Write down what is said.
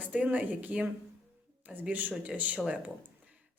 Пластин, які збільшують щелепу.